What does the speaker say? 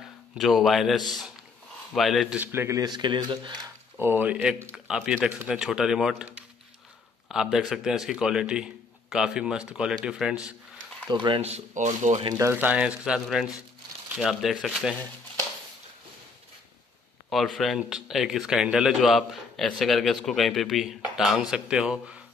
जो wireless display के लिए इसके लिए सर। और एक आप ये देख सकते हैं छोटा रिमोट, आप देख सकते हैं इसकी क्वालिटी काफ़ी मस्त क्वालिटी फ्रेंड्स। तो फ्रेंड्स और दो हैंडल्स आए हैं इसके साथ फ्रेंड्स, ये आप देख सकते हैं। और फ्रेंड्स एक इसका हैंडल है जो आप ऐसे करके इसको कहीं पे भी टांग सकते हो।